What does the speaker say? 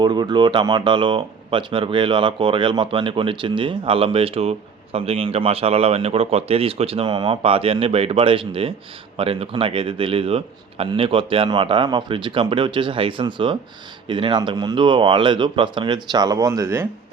కోడిగుడ్లు, టమాటాలు, పచ్చిమిరపకాయలు అలా కూరగాయలు మొత్తం అన్నీ కొనిచ్చింది. అల్లం పేస్టు సంథింగ్ ఇంకా మసాలాలు అవన్నీ కూడా కొత్తవి తీసుకొచ్చింది మా అమ్మ. పాతవి అన్నీ బయట పడేసింది, మరి ఎందుకో నాకైతే తెలీదు. అన్నీ కొత్తవి అనమాట. మా ఫ్రిడ్జ్ కంపెనీ వచ్చేసి హైసెన్స్. ఇది నేను అంతకుముందు వాడలేదు, ప్రస్తుతానికి అయితే చాలా బాగుంది ఇది.